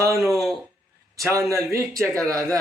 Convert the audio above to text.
ನಾನು ಚಾನಲ್ ವೀಕ್ಷಕರಾದ.